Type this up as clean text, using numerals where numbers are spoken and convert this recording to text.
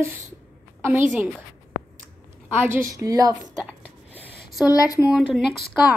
Amazing. I just love that. So let's move on to next car.